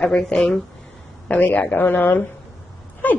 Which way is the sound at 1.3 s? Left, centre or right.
Left.